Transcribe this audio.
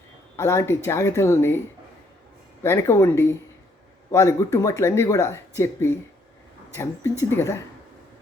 అలాంటి త్యాగతుల్ని వెనక ఉండి వాళ్ళ గుట్టుమట్లన్నీ కూడా చెప్పి చంపించింది కదా.